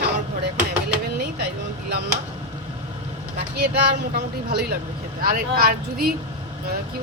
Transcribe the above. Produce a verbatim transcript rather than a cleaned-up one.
আমার ঘরে এখন অ্যাভেলেবেল নেই, তাই জন্য দিলাম না। বাকি এটা আর মোটামুটি ভালোই লাগবে খেতে। আর আর যদি কি।